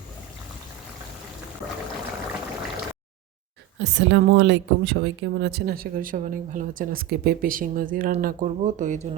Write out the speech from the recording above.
আসসালামু আলাইকুম, সবাই কেমন আছেন? আশা করি সবাই অনেক ভালো আছেন। আজকে পেঁপে শিং মাছ দিয়ে রান্না করব, তো এই জন্য।